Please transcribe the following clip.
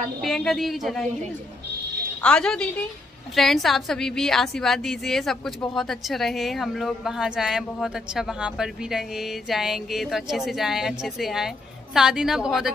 प्रियंका दीदी चलाएगी, आ जाओ दीदी। फ्रेंड्स आप सभी भी आशीर्वाद दीजिए, सब कुछ बहुत अच्छा रहे, हम लोग वहाँ जाएं बहुत अच्छा, वहाँ पर भी रहे, जाएंगे तो अच्छे से जाएं, अच्छे से आएं। शादी ना बहुत।